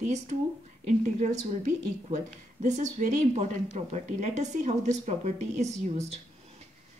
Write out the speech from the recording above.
These two integrals will be equal. This is very important property. Let us see how this property is used.